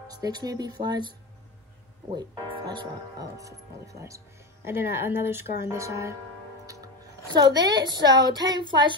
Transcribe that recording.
Sticks maybe, flies. Wait, fly swat. Oh, so it's probably flies. And then another scar on this eye. So Titan Fly.